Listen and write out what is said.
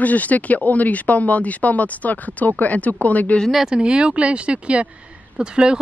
Een stukje onder die spanband strak getrokken. En toen kon ik dus net een heel klein stukje dat vleugel.